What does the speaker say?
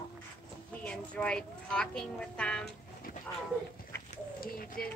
He enjoyed talking with them. He did.